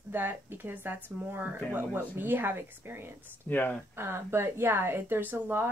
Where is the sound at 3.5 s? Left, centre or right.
Left.